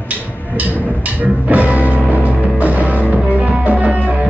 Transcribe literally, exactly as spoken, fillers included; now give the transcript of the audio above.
(no speech)